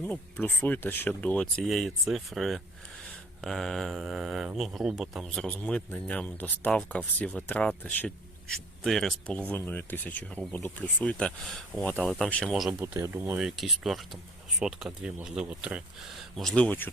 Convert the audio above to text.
Ну, плюсуйте ще до цієї цифри, ну, грубо там з розмитненням, доставка, всі витрати, ще 4,5 тисячі грубо доплюсуйте. От, але там ще може бути, я думаю, якийсь торг, там сотка, дві, можливо, три, можливо,